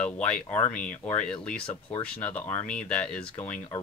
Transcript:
White Army, or at least a portion of the army that is going